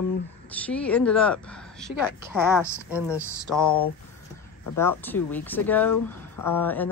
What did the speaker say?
She got cast in this stall about 2 weeks ago, and